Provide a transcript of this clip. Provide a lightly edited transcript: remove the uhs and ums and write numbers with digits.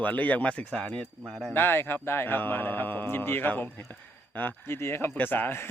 วนหรืออยากมาศึกษานี่มาได้ไหม ได้ครับได้ครับมาเลยครับผมยินดีครับผม นะ ยินดีให้คำปรึกษา